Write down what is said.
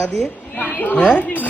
দিয়ে। হ্যাঁ।